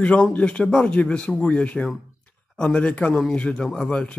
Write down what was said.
Rząd jeszcze bardziej wysługuje się Amerykanom i Żydom, a walczy.